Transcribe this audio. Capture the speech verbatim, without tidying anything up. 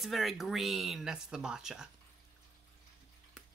It's very green. That's the matcha.